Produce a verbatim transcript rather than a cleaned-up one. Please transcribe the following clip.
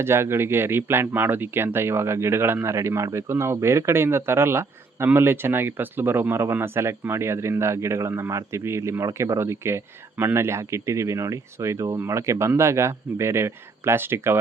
ಜಾಗಗಳಿಗೆ ರೀಪ್ಲಾಂಟ್ ಮಾಡೋದಕ್ಕೆ ಅಂತ ಇವಾಗ ಗಿಡಗಳನ್ನು ರೆಡಿ ಮಾಡಬೇಕು. ನಾವು ಬೇರೆ ಕಡೆಯಿಂದ ತರಲ್ಲ, ನಮ್ಮಲ್ಲೇ ಚೆನ್ನಾಗಿ ಫಸಲು ಬರೋ ಮರವನ್ನು ಸೆಲೆಕ್ಟ್ ಮಾಡಿ ಅದರಿಂದ ಗಿಡಗಳನ್ನು ಮಾಡ್ತೀವಿ. ಇಲ್ಲಿ ಮೊಳಕೆ ಬರೋದಕ್ಕೆ ಮಣ್ಣಲ್ಲಿ ಹಾಕಿ ಇಟ್ಟಿದ್ದೀವಿ ನೋಡಿ. ಸೊ ಇದು ಮೊಳಕೆ ಬಂದಾಗ ಬೇರೆ ಪ್ಲಾಸ್ಟಿಕ್ ಕವರ್.